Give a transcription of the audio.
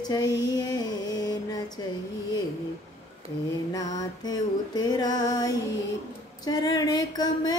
चाहिए न चाहिए हे नाथ उतराई, चरण कमल।